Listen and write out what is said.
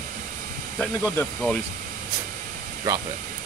Technical difficulties. Drop it.